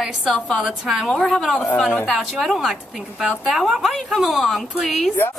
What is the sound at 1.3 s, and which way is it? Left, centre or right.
A man's voice, centre.